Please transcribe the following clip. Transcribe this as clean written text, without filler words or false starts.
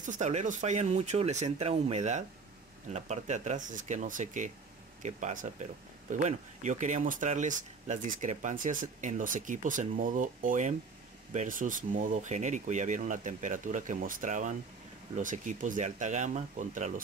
Estos tableros fallan mucho, les entra humedad en la parte de atrás, es que no sé qué pasa, pero pues bueno, yo quería mostrarles las discrepancias en los equipos en modo OEM versus modo genérico. Ya vieron la temperatura que mostraban los equipos de alta gama contra los